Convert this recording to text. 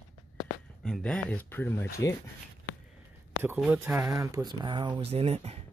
And that is pretty much it. Took a little time, put some hours in it.